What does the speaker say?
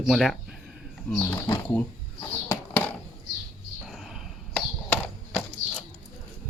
หมดแล้ว หมดคูณ